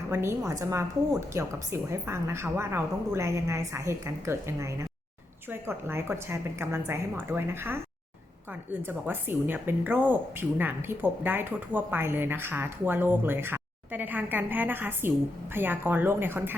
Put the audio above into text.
วันนี้หมอจะมาพูดเกี่ยวกับสิวให้ฟังนะคะ ว่าเราต้องดูแลยังไงสาเหตุการเกิดยังไงนะ ช่วยกดไลค์กดแชร์เป็นกำลังใจให้หมอด้วยนะคะ ก่อนอื่นจะบอกว่าสิวเนี่ยเป็นโรคผิวหนังที่พบได้ทั่ว ๆ ไปเลยนะคะ ทั่วโลกเลยค่ะ แต่ในทางการแพทย์นะคะ สิวพยากรณ์โรคเนี่ยค่อนข้าง